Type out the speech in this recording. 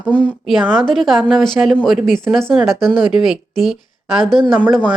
അപ്പം യാതൊരു കാരണവശാലും ഒരു ബിസിനസ് നടത്തുന്ന ഒരു വ്യക്തി അത് നമ്മൾ.